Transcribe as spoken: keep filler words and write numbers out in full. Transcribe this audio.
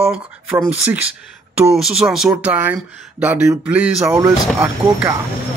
From six to so so and so time that the police are always at Coca.